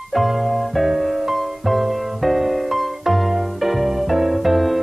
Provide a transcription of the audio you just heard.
(no speech)